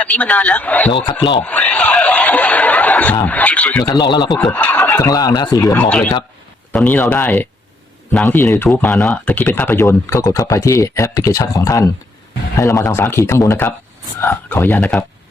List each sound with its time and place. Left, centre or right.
0.0 s speech: centre
1.0 s speech: centre
1.4 s speech: centre
4.3 s speech: centre